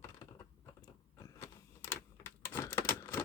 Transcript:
(no speech)